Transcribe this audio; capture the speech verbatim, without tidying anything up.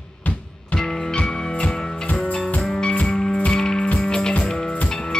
(no speech)